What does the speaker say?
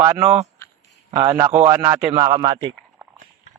Paano nakuha natin mga kamatik.